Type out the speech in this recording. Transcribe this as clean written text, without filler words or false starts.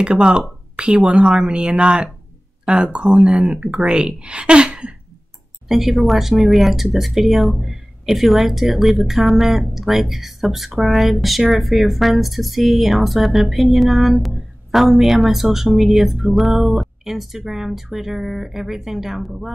About P1 Harmony and not Conan Gray. Thank you for watching me react to this video. If you liked it, leave a comment, like, subscribe, share it for your friends to see and also have an opinion on. Follow me on my social medias below, Instagram, Twitter, everything down below.